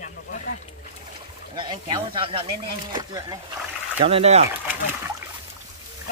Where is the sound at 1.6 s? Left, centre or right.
Centre.